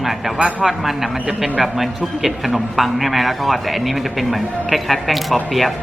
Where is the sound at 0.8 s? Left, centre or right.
Centre.